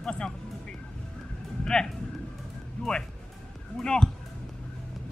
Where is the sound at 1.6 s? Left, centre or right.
Centre.